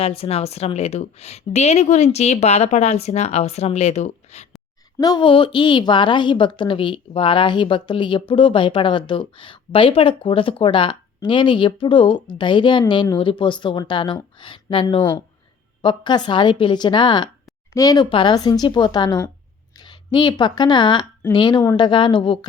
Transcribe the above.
అవసరం లేదు. దేని గురించి బాధపడాల్సిన అవసరం లేదు. నువ్వు ఈ వారాహి భక్తునివి. వారాహి భక్తులు ఎప్పుడూ భయపడవద్దు, భయపడకూడదు కూడా. నేను ఎప్పుడూ ధైర్యాన్ని నూరిపోస్తూ ఉంటాను. నన్ను ఒక్కసారి పిలిచినా నేను పరవశించిపోతాను. నీ పక్కన నేను ఉండగా నువ్వు.